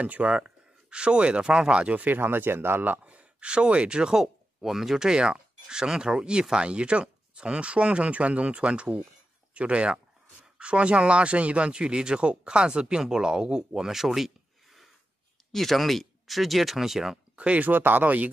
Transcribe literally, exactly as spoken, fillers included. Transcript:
圈。收尾的方法就非常的简单了。收尾之后，我们就这样，绳头一反一正，从双绳圈中穿出，就这样，双向拉伸一段距离之后，看似并不牢固，我们受力一整理，直接成型，可以说达到一个。